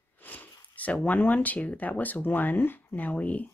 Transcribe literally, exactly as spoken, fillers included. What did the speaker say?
So one, one, two, that was one. Now we